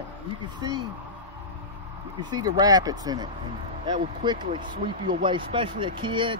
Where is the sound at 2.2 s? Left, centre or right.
Centre.